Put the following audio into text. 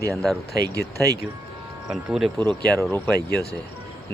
અંધારું થઈ ગયું થઈ ગયું, પણ પૂરેપૂરો ક્યારો રોપાઈ ગયો છે.